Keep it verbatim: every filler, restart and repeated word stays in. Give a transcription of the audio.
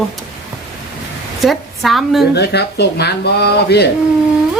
เจ็ดสามหนึ่ง เป็นไงครับโศกหมานบ่พี่ อื